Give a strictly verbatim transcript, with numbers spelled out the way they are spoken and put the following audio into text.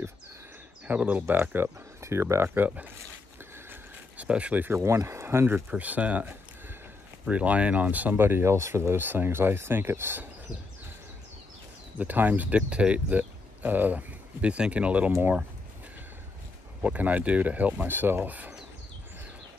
Have a little backup to your backup, especially if you're one hundred percent relying on somebody else for those things. I think it's the times dictate that uh, be thinking a little more, what can I do to help myself?